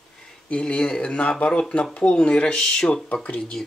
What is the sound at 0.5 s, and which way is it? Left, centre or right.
Speech, left.